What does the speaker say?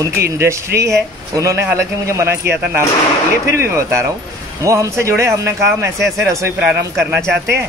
उनकी इंडस्ट्री है। उन्होंने हालांकि मुझे मना किया था नाम लेने के लिए, फिर भी मैं बता रहा हूँ। वो हमसे जुड़े, हमने कहा हम ऐसे ऐसे रसोई प्रारंभ करना चाहते हैं।